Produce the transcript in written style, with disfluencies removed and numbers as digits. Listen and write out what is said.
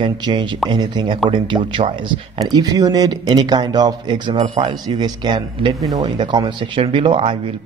Can change anything according to your choice. And if you need any kind of XML files, you guys can let me know in the comment section below. I will